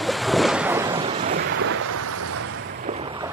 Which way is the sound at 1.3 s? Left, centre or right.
Right.